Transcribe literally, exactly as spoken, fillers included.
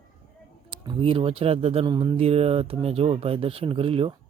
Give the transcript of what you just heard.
વીર વછરાજ દાદાનું મંદિર તમે જુઓ ભાઈ, દર્શન કરી લ્યો.